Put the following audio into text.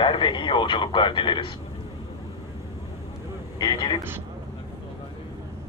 Ve iyi yolculuklar dileriz. İlgili.